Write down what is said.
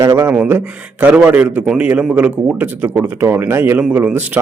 தான் நம்ம வந்து கருவாடு எடுத்துக்கொண்டு எலும்புகளுக்கு ஊட்டச்சத்து கொடுத்துட்டோம் அப்படின்னா எலும்புகள் வந்து